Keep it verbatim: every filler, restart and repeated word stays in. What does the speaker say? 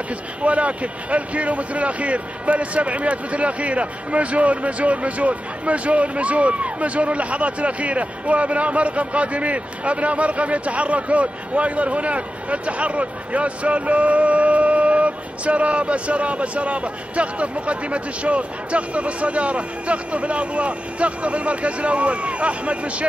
ولكن الكيلومتر الأخير بل السبعمائة متر الأخيرة مزون مزون مزون مزون مزون مزون اللحظات الأخيرة، وأبناء مرقم قادمين، أبناء مرقم يتحركون، وأيضا هناك التحرك. يا سلام، سرابة سرابة سرابة، تخطف مقدمة الشوط، تخطف الصدارة، تخطف الأضواء، تخطف المركز الأول. أحمد بن.